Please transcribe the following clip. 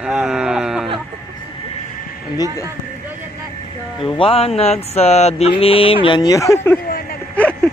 Hindi. Liwanag sa dilim, yan yun. Liwanag.